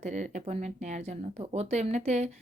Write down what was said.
Appointment নেওয়ার জন্য। তো ও তো এমনিতে।